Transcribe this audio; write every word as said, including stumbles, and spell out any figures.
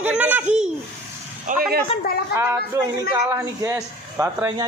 Spiderman lagi. Oke guys. Kapan-kapan balapan sama Aduh, ini Spiderman kalah nih guys. Baterainya.